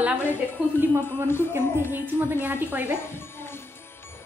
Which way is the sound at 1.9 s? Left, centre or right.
Right.